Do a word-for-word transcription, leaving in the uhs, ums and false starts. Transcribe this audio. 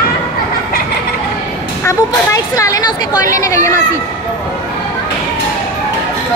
अब ऊपर बाइक चला लेना, उसके कॉइन लेने गई है मासी।